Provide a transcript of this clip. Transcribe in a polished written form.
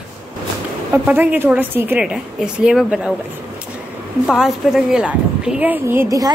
और पतंग ये थोड़ा सीक्रेट है, इसलिए मैं बताऊंगा नहीं। 5 पतंगे लाया हूँ, ठीक है। ये दिखा।